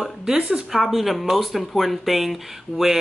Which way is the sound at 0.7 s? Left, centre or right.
Centre.